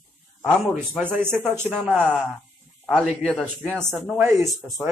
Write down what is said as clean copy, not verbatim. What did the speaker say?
Ah, Maurício, mas aí você está tirando a alegria das crianças? Não é isso, pessoal.